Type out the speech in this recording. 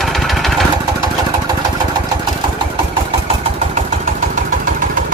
(no speech)